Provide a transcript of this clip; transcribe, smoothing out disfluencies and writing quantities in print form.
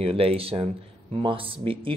Must be.